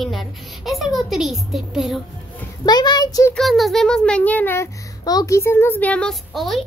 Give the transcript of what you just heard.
Es algo triste, pero bye bye, chicos, nos vemos mañana. O quizás nos veamos hoy.